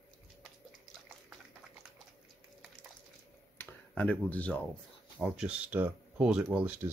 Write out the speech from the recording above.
And it will dissolve. I'll just pause it while this dissolves.